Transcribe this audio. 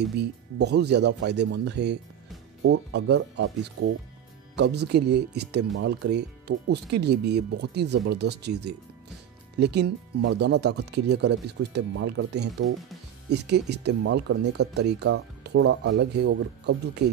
भी बहुत ज़्यादा फ़ायदेमंद है और अगर आप इसको कब्ज़ के लिए इस्तेमाल करें तो उसके लिए भी ये बहुत ही ज़बरदस्त चीज़ है। लेकिन मर्दाना ताकत के लिए अगर आप इसको इस्तेमाल करते हैं तो इसके इस्तेमाल करने का तरीका थोड़ा अलग है। अगर कब्ज़ के